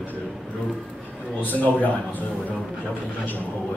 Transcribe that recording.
我身高比较矮嘛，所以我就比较偏向喜欢后卫。